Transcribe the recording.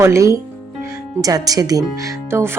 বলেই যাচ্ছে দিন। তো।